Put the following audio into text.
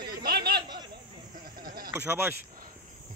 मार मार। शाबाश।